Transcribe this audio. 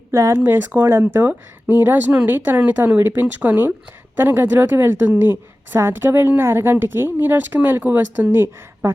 Plan వేసుకోవడంతో Neeraj నుండి తనని తాను విడిపించుకొని తన గదిలోకి వెళ్తుంది. సాధిక వెళ్ళిన అరగంటకి నీరజ్కి మెలకువ వస్తుంది.